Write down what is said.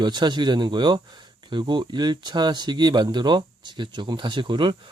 몇 차식이 되는 거예요? 결국 1차식이 만들어지겠죠. 그럼 다시 그거를